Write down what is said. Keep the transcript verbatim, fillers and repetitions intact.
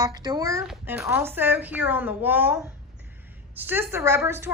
Back door, and also here on the wall. It's just the rubber's torn.